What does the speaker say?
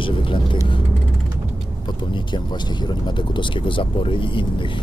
Wyklętych pod pomnikiem właśnie Hieronima Dekutowskiego, Zapory i innych.